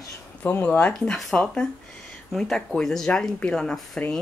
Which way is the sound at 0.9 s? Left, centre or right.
Centre.